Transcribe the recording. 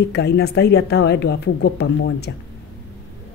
Inastahili hata waende wafungwe pamoja.